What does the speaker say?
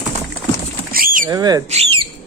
Evet.